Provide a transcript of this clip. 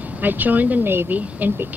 I joined the Navy and became